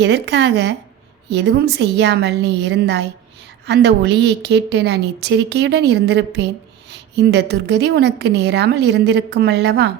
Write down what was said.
எதற்காக எதுவும் செய்யாமல் நீ இருந்தாய்? அந்த ஒலியை கேட்டு நான் எச்சரிக்கையுடன் இருந்திருப்பேன். இந்த துர்கதி உனக்கு நேராமல் இருந்திருக்கும் அல்லவா?